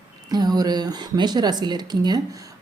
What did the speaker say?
ஒரு மேஷ ராசியில் இருக்கீங்க.